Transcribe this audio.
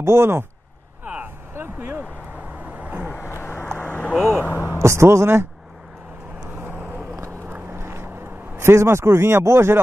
Boa, não? Ah, tranquilo. Boa. Gostoso, né? Fez umas curvinhas boas, geral.